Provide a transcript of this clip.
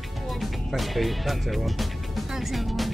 Thanks, Pete. Thanks, everyone. Thanks, everyone.